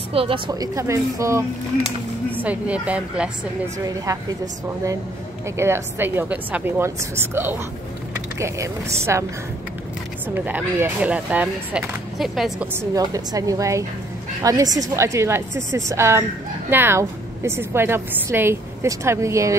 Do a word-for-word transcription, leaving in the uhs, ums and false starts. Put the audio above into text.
School, that's what you come in for. So dear Ben, bless him, is really happy this morning. I get that's the yogurt Sammy wants for school. Get him some, some of them. Yeah, he'll have them. So I think Ben's got some yogurts anyway. And this is what I do like. This is um, now. This is when obviously this time of the year.